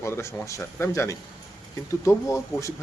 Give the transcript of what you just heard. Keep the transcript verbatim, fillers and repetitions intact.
কতটা সমস্যা, এটা আমি জানি। কিন্তু তবুও কৌশিক ভাই।